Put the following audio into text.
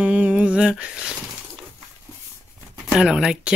Alors, la